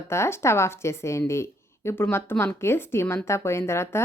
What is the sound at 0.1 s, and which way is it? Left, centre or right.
A woman's voice, left.